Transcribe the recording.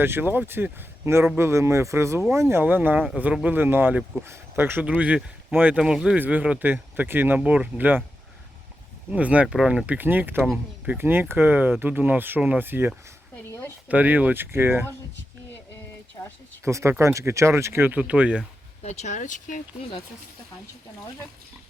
Лавці. Не робили ми фрезування, але зробили наліпку. Так що, друзі, маєте можливість виграти такий набор для, ну, не знаю, як правильно, пікнік. Там, пікнік. Тут у нас що у нас є? Тарілочки, Тарілочки, ложечки, чашечки. То стаканчики, чарочки отут є. Да, чарочки, ну да, це стаканчики, ножик.